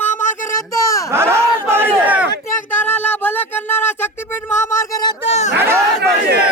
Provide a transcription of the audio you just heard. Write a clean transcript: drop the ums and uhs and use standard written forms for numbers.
महामार्ग रद्द. कॉन्ट्रॅक्टदाराला भलं करणारा शक्तीपीठ महामार्ग रद्द.